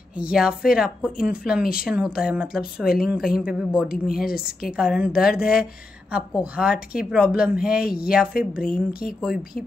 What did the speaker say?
या फिर आपको इन्फ्लेमेशन होता है, मतलब स्वेलिंग कहीं पे भी बॉडी में है जिसके कारण दर्द है, आपको हार्ट की प्रॉब्लम है या फिर ब्रेन की कोई भी।